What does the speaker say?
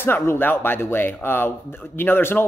Not ruled out, by the way. You know, there's an old